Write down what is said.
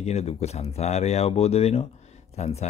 කියන දුක සංසාරය අවබෝධ වෙනවා. සංසාරේ.